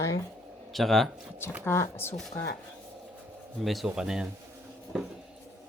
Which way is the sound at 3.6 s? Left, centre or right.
Centre.